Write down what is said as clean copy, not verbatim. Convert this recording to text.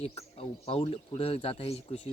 एक पाऊल पुढं जात आहे कृषी.